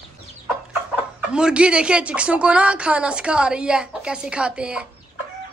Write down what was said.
मुर्गी देखिए चिक्सों को ना खाना सिखा रही है कैसे खाते हैं।